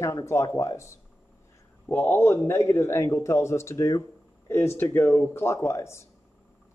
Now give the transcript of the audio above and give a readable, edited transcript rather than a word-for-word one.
Counterclockwise. Well, all a negative angle tells us to do is to go clockwise.